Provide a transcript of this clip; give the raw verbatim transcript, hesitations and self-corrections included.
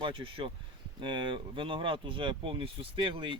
Бачу, що е, виноград уже повністю стиглий.